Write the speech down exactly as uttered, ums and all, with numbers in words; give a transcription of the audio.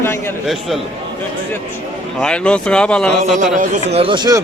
beş yüz elli. Hayırlı olsun abi, alana satana. Allah razı olsun kardeşim.